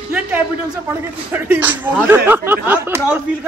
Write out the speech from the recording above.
ये कैपिटल से पढ़ के आप प्राउड फील।